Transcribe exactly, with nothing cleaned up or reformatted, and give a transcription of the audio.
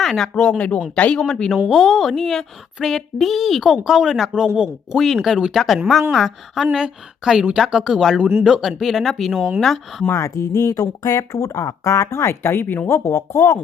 นักร้องในดวงใจของมันพี่น้องโอ้เนี่ยเฟรดดี้ของเขาเลยนักร้องวงควีนใครรู้จักกันมั่งอ่ะอันนี้ใครรู้จักก็คือว่าลุ้นเดอะกันพี่แล้วนะพี่น้องนะ มาที่นี่ตรงแคบชุดอากาศหายใจพี่น้องก็บอกว่าข้อง